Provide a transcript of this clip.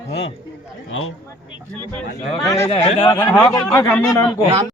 હા, આવો. હા, આ ગામનું નામ કહો.